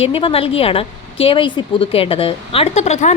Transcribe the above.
എന്നിവ നൽകിയാണ് KYC പുതുക്കേണ്ടത്. അടുത്ത പ്രധാന